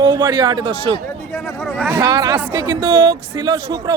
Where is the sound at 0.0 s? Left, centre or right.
Centre.